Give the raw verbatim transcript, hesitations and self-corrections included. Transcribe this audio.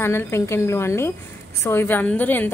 Channel pink and blue అండి. So ఇవి అందరూ ఎంత.